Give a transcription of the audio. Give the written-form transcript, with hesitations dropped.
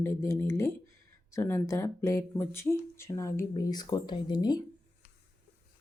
ಇಲ್ಲಿ. ಸೊ ನಂತರ ಪ್ಲೇಟ್ ಮುಚ್ಚಿ ಚೆನ್ನಾಗಿ ಬೇಯಿಸ್ಕೋತಾ ಇದ್ದೀನಿ.